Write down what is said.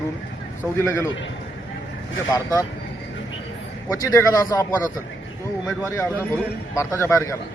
सौदीला गेलो होतो. म्हणजे भारतात क्वचित एखादा असा अपवाद असेल, तो उमेदवारी अर्ज भरून भारताच्या बाहेर गेला.